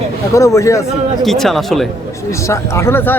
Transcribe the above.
এখনো বসে আছি। কি চান আসলে? আসলে চাই।